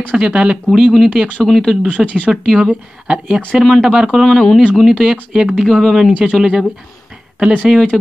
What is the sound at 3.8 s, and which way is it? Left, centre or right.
Speech, centre.